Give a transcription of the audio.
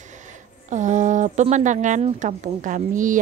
Pemandangan kampung kami.